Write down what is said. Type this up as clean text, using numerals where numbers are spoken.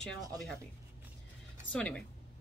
Channel, I'll be happy. So anyway.